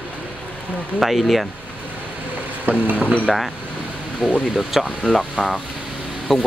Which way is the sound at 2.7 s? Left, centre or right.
Right.